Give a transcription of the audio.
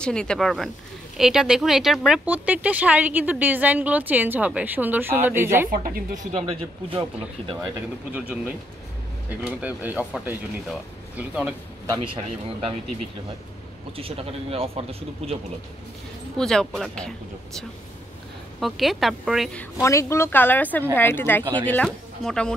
নিতে পারবেন। এটা দেখুন, এটার মানে প্রত্যেকটা শাড়ির কিন্তু ডিজাইনগুলো চেঞ্জ হবে, সুন্দর সুন্দর ডিজাইন। অফারটা কিন্তু শুধু আমরা যে পূজা উপলক্ষে দেওয়া, এটা কিন্তু পুজোর জন্যই। এগুলো কিন্তু এই অফারটা এই জন্যই দেওয়া। এগুলো তো অনেক দামি শাড়ি এবং দামিতেই বিক্রি হয়। 2500 টাকার অফারটা শুধু পূজা উপলক্ষে। পূজা উপলক্ষে। আচ্ছা, ওকে। তারপরে অনেকগুলো কালার আছে, আমি ভ্যারাইটি দেখিয়ে দিলাম মোটামুটি।